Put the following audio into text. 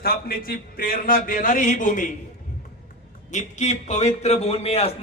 स्थापनेची प्रेरणा देणारी ही भूमी, इतकी पवित्र भूमी असणार.